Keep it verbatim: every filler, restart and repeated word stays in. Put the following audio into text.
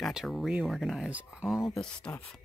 Got to reorganize all this stuff.